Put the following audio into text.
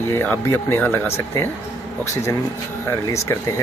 ये आप भी अपने यहाँ लगा सकते हैं, ऑक्सीजन रिलीज़ करते हैं।